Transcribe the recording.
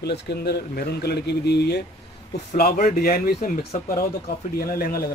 Plus के अंदर maroon colour की भी दी हुई है। तो फ्लावर डिजाइन भी इसमें मिक्सअप करा हो तो काफ़ी डिजाइनर लहंगा लग रहा है।